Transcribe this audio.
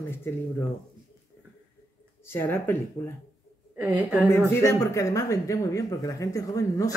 Este libro se hará película. Convencida, porque además vendría muy bien, porque la gente joven no